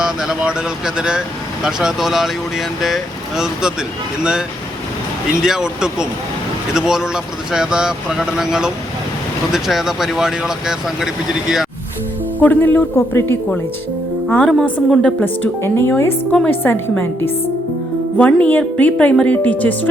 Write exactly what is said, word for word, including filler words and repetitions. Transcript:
നിലപാടുകൾക്കെതിരെ കർഷക തൊഴിലാളി യൂണിയന്റെ നേതൃത്വത്തിൽ ഇന്ന് ഇന്ത്യ ഒട്ടുക്കും ഇതുപോലുള്ള പ്രതിഷേധ പ്രകടനങ്ങളും പ്രതിഷേധ പരിപാടികളൊക്കെ സംഘടിപ്പിച്ചിരിക്കുകയാണ്. കൊടുങ്ങല്ലൂർ കോപ്പറേറ്റീവ് കോളേജ് ആറുമാസം കൊണ്ട് Plus Two N I O S Commerce and Humanities, one year pre primary teachers.